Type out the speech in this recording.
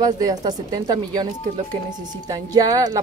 De hasta 70 millones, que es lo que necesitan. Ya la